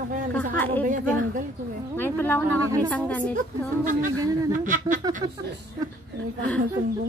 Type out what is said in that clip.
Kaya isang araw ganyan, tinanggal ko eh. Ngayon pala ako nakakita ng ganito. May ganun, ano? May pangtumbong.